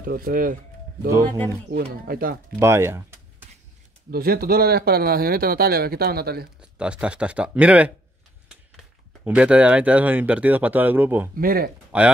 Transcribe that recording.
4, 3, 2, 1. 1. Ahí está. Vaya. $200 para la señorita Natalia. Aquí está Natalia. Está. Mire, ve. Un billete de 20 de esos invertidos para todo el grupo. Mire. Allá.